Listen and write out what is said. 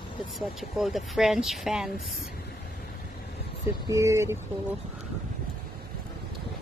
That's what you call the French fence. So beautiful.